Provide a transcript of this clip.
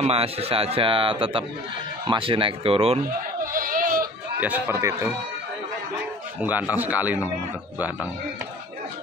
Masih saja tetap masih naik turun ya, seperti itu. Ganteng sekali teman-teman, ganteng.